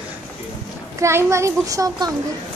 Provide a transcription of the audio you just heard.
Crime वाली book shop कहाँ गई?